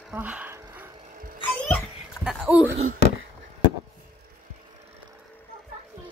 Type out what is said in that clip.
Oh.